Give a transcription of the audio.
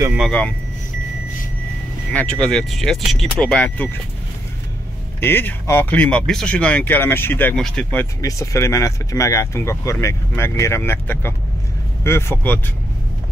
Magam. Már csak azért is ezt is kipróbáltuk. Így, a klíma biztos, hogy nagyon kellemes, hideg, most itt majd visszafelé menet, hogyha megálltunk, akkor még megmérem nektek a hőfokot.